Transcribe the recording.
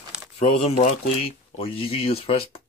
Frozen broccoli, or you can use fresh